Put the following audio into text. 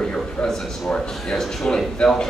Your presence, Lord, is truly felt.